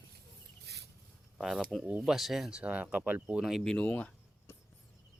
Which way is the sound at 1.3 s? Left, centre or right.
Centre.